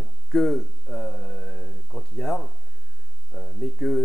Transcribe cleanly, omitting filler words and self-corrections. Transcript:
que Cantillard, mais que